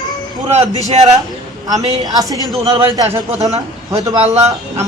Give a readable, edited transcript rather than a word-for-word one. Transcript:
পুরা দিশেহারা। আমি আছি, কিন্তু ওনার বাড়িতে আসার কথা না, হয়তো বা আল্লাহ।